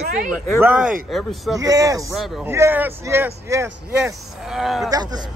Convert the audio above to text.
Like every subject was a rabbit hole. Yes. But that's the